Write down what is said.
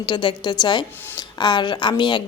দেখতে চায়। আর আমি।